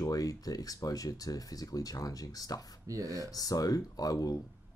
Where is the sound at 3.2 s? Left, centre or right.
Left.